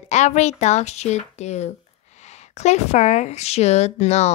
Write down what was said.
Every dog should do. Clifford should know.